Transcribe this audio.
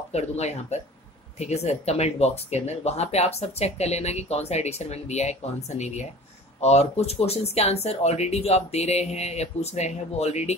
कर दूंगा यहाँ पर, ठीक है sir, comment box के अंदर, वहाँ पे आप सब चेक कर लेना कि कौन सा एडिशन मैंने दिया है, कौन सा नहीं दिया है। और कुछ क्वेश्चंस के आंसर ऑलरेडी जो आप दे रहे हैं या पूछ रहे हैं वो ऑलरेडी।